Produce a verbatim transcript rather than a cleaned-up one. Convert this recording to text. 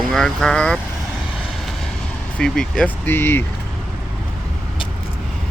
งานครับ Civic เอส ดี.